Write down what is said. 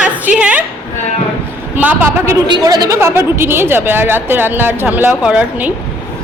আসছি। হ্যাঁ, মা পাপাকে রুটি করে দেবে, পাপা রুটি নিয়ে যাবে, আর রাতে রান্নার ঝামেলাও করার নেই।